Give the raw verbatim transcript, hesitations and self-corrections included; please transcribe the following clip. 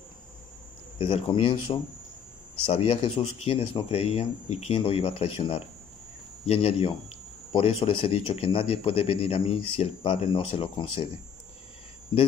Desde el comienzo, sabía Jesús quiénes no creían y quién lo iba a traicionar. Y añadió: Por eso les he dicho que nadie puede venir a mí si el Padre no se lo concede.